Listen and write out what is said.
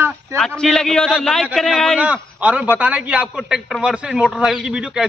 अच्छी लगी हो तो लाइक करें गाइस। और हमें बताना है कि आपको tractor versus motorcycle की वीडियो कैसी।